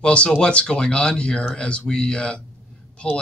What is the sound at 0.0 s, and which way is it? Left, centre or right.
Speech, left.